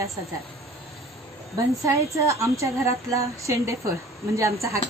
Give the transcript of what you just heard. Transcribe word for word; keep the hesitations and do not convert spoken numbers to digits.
हजार. भन्साळीचं आमच्या घरातला शेंडेफळ म्हणजे आमचा हा.